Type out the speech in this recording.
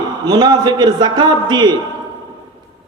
মুনাফিকের যাকাত দিয়ে।